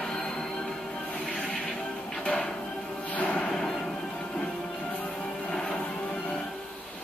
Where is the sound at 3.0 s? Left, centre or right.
Left.